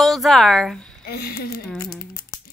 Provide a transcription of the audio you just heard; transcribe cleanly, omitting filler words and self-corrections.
Olds are.